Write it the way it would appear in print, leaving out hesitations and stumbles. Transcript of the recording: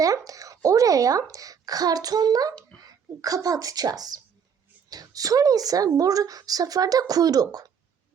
Oraya kartonla kapatacağız. Sonra ise bu sefer de kuyruk.